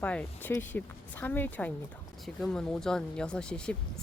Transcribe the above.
73일차입니다. 지금은 오전 6시